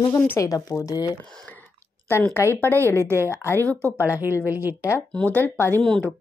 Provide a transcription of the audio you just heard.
அறிமுகம் செய்தபோது தன் கைப்பட எழுதிய அறிவிப்பு பலகையில் வெளியிட்ட முதல் 13.